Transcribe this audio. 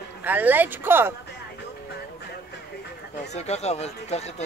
הלצ'קו! אתה עושה ככה, אבל תיקח את.